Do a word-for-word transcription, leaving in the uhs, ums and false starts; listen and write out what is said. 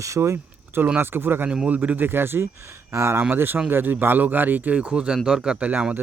অবশ্যই। চলুন আজকে পুরাখানি মূল ভিডিও দেখে আসি। আর আমাদের সঙ্গে যদি ভালো গাড়ি কেউ খোঁজেন দরকার, তাহলে আমাদের।